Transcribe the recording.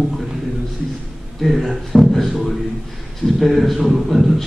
Perché non si spera da soli, si spera solo quando